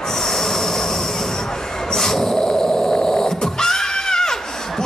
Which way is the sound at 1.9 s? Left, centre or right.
Centre.